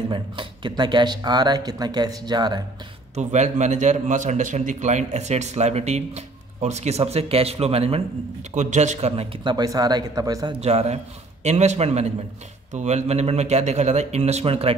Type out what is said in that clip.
कितना कैश आ रहा है, कितना कैश जा रहा है। तो wealth manager must understand the client assets, liability और उसके हिसाब से cash flow management को जज करना है, कितना पैसा आ रहा है, कितना पैसा जा रहा है। इन्वेस्टमेंट मैनेजमेंट, तो वेल्थ मैनेजमेंट में क्या देखा जाता है, इन्वेस्टमेंट।